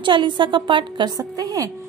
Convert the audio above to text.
चालीसा का पाठ कर सकते हैं?